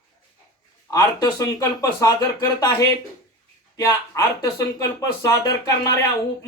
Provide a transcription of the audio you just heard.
अर्थसंकल्प सादर करत आहेत. त्या अर्थसंकल्प सादर करणाऱ्या उप.